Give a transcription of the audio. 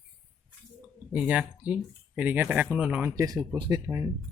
এই যাচ্ছি, ফেরিঘাটে এখনও লঞ্চ এসে উপস্থিত হয়নি।